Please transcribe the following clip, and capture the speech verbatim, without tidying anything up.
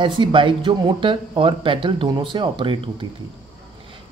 ऐसी बाइक जो मोटर और पेडल दोनों से ऑपरेट होती थी।